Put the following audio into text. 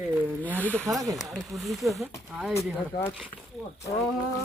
નેહરી તો ખરા કે? તારી કુદરી છે. હા, એ રે. ઓહો.